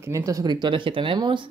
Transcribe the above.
500 suscriptores que tenemos.